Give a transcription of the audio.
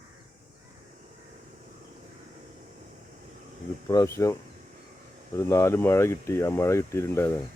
ഇപ്രാവശ്യം ഒരു 4 മഴ കിട്ടി. ആ മഴ കിട്ടിയിട്ടുണ്ടായതാണ്.